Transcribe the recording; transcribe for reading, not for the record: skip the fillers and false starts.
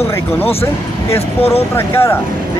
Reconocen es por otra cara.